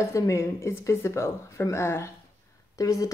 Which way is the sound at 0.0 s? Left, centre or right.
Left.